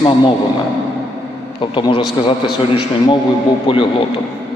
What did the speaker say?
Мовами. Тобто, можна сказати, сьогоднішньою мовою був поліглотом.